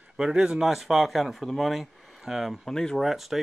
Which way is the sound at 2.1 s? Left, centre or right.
Centre.